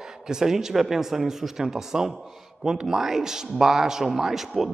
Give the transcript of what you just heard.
Porque se a gente estiver pensando em sustentação, quanto mais baixa ou mais